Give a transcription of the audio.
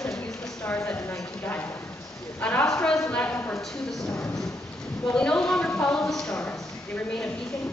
Have used the stars at night to guide them. Ad Astra is Latin for to the stars. While we no longer follow the stars, they remain a beacon.